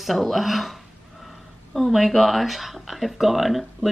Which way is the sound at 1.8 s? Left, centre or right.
Centre.